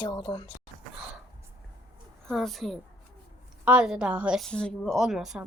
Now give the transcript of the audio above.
Olunca. Hırsızım. Adeta hırsız gibi olmasam.